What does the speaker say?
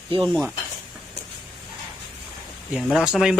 I-on mo nga. Yan, malakas naman yung